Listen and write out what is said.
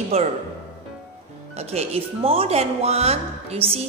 Okay, if more than one, you see.